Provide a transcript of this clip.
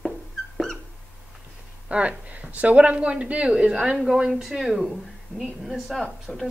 Alright, so what I'm going to do is I'm going to neaten this up so it